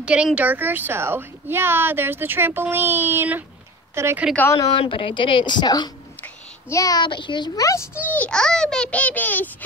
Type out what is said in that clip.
Getting darker, so yeah, there's the trampoline that I could have gone on, but I didn't, so yeah, but here's Rusty. Oh, my babies.